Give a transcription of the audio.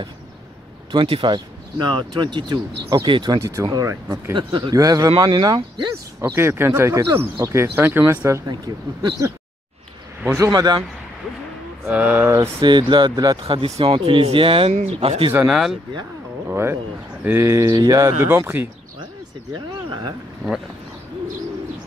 25. No, 22. Okay, 22. All right. Okay. You have money now? Yes. Okay, you can No take problem. It. Okay, thank you, mister. Thank you. Bonjour, madame. C'est de la tradition tunisienne, C'est bien, artisanale. C'est bien. Oh. Ouais. Et il y a de bons prix. Ouais, c'est bien. Hein. Ouais.